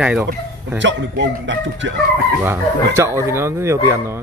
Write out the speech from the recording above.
Này rồi. Một chậu này của ông cũng đáng chục triệu. Vâng, một chậu thì nó rất nhiều tiền rồi.